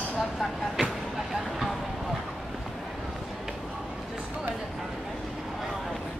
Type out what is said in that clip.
Does school end at 9, right?